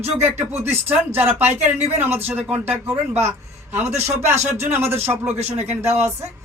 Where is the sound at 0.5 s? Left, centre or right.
Right.